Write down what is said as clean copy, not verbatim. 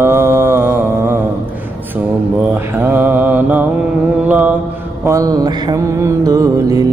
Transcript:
সুবহানাল্লাহ ওয়ালহামদুলিল্লাহ।